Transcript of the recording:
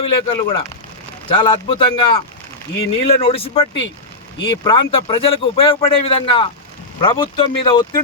విలేకరులు కూడా చాలా అద్భుతంగా ఈ నీళ్లను ఒడిసిపట్టి ఈ ప్రాంత ప్రజలకు ఉపయోగపడే విధంగా ప్రభుత్వం మీద ఒత్తిడి.